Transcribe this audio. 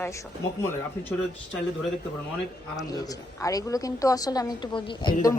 250। মখমলের, আপনি ছোট চাইলে ধরে দেখতে পারেন, অনেক আরামদায়ক এটা। আর এগুলো কিন্তু আসলে আমি একটু বলি, একদম।